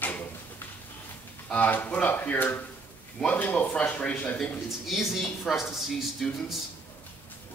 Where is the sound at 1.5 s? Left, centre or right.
Left.